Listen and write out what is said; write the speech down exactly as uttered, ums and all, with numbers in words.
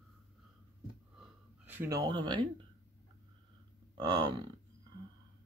If you know what I mean. Um.